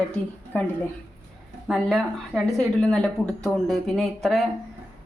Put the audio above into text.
ചട്ടി കണ്ടില്ലേ, നല്ല രണ്ട് സൈഡിലും നല്ല പുടുത്തമുണ്ട്. പിന്നെ ഇത്ര